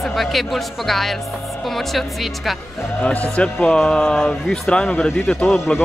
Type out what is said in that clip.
Se bojo kaj boljše pogajali s pomočjo cvička. Sicer pa vi vztrajno gradite to blagovno.